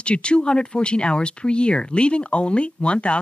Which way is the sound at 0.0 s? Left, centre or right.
Left.